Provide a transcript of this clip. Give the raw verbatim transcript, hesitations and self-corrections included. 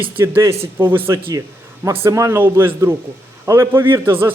двісті десять по висоті, максимальна область друку. Але повірте, за